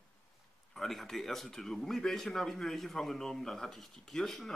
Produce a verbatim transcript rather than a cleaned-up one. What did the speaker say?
Weil ich hatte erst eine Tüte Gummibärchen, da habe ich mir welche von genommen. Dann hatte ich die Kirschen.